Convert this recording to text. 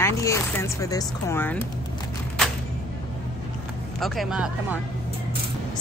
98 cents for this corn. Okay, Ma, come on.